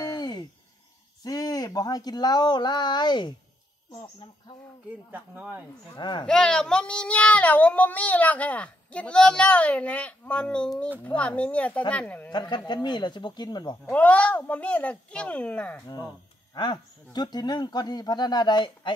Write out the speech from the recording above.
ສີ່ ບໍ່ໃຫ້ກິນເຫຼົ້າຫຼາຍ. ບອກນຳເຂົາ ກິນຈັກໜ້ອຍ. ແຕ່ບໍ່ມີເມຍແລ້ວ ບໍ່ມີແລ້ວ ກິນເລີຍແລ້ວນີ້ ບໍ່ມີຜົວມີເມຍແຕ່ນັ້ນ. ຄັນມີແລ້ວຊິບໍ່ກິນແມ່ນບໍ່? ໂອ້ ບໍ່ມີແລ້ວກິນນະ. ຈຸດທີໜຶ່ງ ກ່ອນທີ່ພັດທະນາໄດ້ ອ້າ